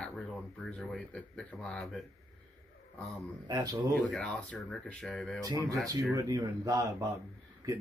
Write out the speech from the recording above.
Riddle and Bruiserweight that come out of it. Absolutely. You look at Alistair and Ricochet. They teams that you wouldn't even thought about getting.